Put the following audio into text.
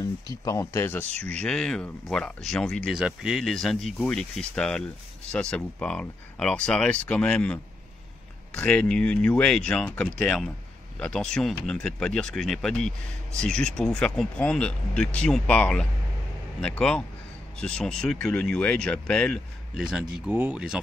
Une petite parenthèse à ce sujet, voilà, j'ai envie de les appeler les indigos et les cristals. Ça vous parle. Alors ça reste quand même très New Age, hein, comme terme. Attention, ne me faites pas dire ce que je n'ai pas dit. C'est juste pour vous faire comprendre de qui on parle. D'accord ? Ce sont ceux que le New Age appelle les indigos, les enfants.